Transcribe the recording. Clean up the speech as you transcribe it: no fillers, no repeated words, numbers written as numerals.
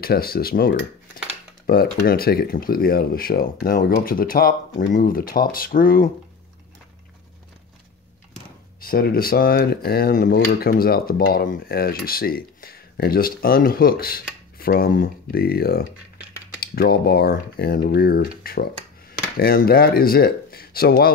Test this motor, but we're going to take it completely out of the shell. Now we go up to the top, remove the top screw, set it aside, and the motor comes out the bottom as you see, and just unhooks from the drawbar and rear truck. And that is it. So while